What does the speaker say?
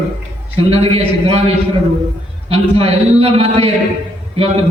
ಸಂದನಿಗೆ ಸಿದ್ದರಾಮೇಶ್ವರರು, ಅಂತಹ ಎಲ್ಲ ಮಾತೆಯರು ಇವತ್ತು.